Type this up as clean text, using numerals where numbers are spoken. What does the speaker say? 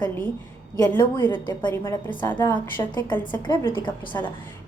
ಅಲ್ಲಿ ಎಲ್ಲವೂ ಇರುತ್ತೆ. ಪರಿಮಳ ಪ್ರಸಾದ, ಅಕ್ಷತೆ, ಕಲ್ಸಕ್ಕರೆ, ಮೃತ್ತಿಕ ಪ್ರಸಾದ.